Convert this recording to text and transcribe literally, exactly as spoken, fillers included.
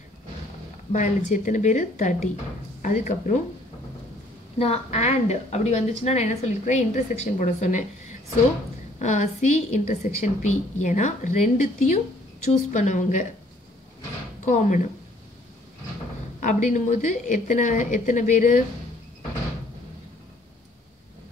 Biology எத்தனை பேர்? Thirty. அதுக்கப்புறம் நான் அண்ட் அப்படி வந்துச்சுன்னா நான் என்ன சொல்லியிருக்கிறேன்? இன்டர்செக்ஷன் போட சொன்னேன். So C intersection B, ஏன்னா ரெண்டுத்தையும் சூஸ் பண்ணுவாங்க காமனாக. அப்படின்னும் போது எத்தனை எத்தனை பேர்?